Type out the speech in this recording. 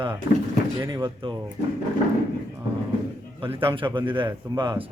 ಏನಿವತ್ತು ಫಲಿತಾಂಶ ಬಂದಿದೆ, ತುಂಬ.